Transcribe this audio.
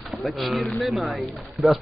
Večír nemaj.